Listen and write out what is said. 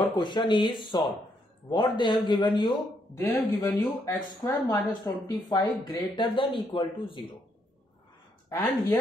Your question is solved. What they have given you? They have given you x square minus 25 greater than equal to 0. And here